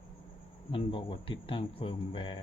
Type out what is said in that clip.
มันบอกว่าติดตั้งเฟิร์มแว